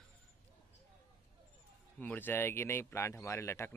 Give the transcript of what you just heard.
मुरझाएगी नहीं, प्लांट हमारे लटक।